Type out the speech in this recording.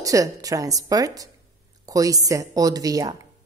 Water transport koji se odvija.